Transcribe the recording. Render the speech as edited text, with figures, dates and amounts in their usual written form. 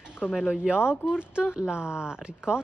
come lo yogurt, la ricotta.